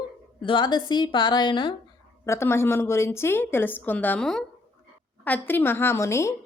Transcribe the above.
ద్వాదశి పారాయణ వ్రత మహిమను గురించి తెలుసుకుందాము. అత్రి మహాముని.